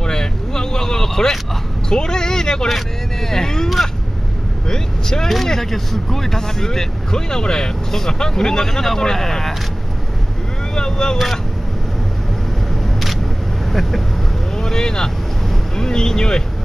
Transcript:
これ。うわうわうわ、これええね、これ。うわ、めっちゃええ。だけすごいたなびいて。すっごいな、これ。このアングルなかなか撮れない。うわうわうわ。これええな。うん、いい匂い。